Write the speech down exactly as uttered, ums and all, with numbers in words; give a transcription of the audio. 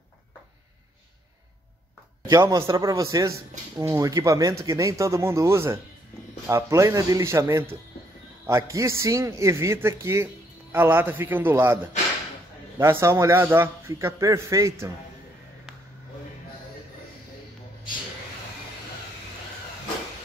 Aqui, ó, mostrar pra vocês um equipamento que nem todo mundo usa, a plana de lixamento. Aqui sim evita que a lata fique ondulada. Dá só uma olhada, ó, fica perfeito.